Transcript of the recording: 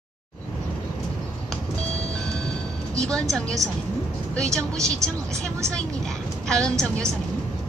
이번 정류소는 의정부시청 세무서입니다. 다음 정류소는